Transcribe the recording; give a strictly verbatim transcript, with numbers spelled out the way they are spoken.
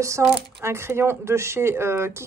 Un crayon de chez euh,